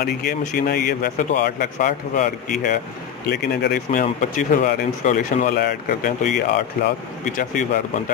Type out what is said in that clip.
हमारी ये मशीन है, ये वैसे तो 8,60,000 की है, लेकिन अगर इसमें हम 25,000 इंस्टॉलेशन वाला ऐड करते हैं तो ये 8,85,000 बनता है।